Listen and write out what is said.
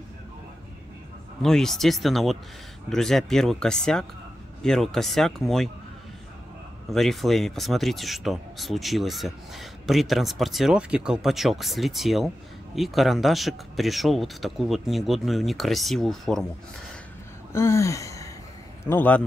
Ну и, естественно, вот, друзья, первый косяк мой в Oriflame. Посмотрите, что случилось. При транспортировке колпачок слетел, и карандашик пришел вот в такую вот негодную, некрасивую форму. Ну ладно.